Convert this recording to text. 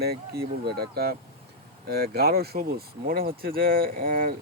কি বলবো, এটা একটা গাঢ় সবুজ, মনে হচ্ছে যে।